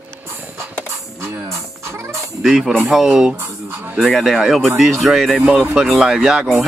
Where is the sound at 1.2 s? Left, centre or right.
Right.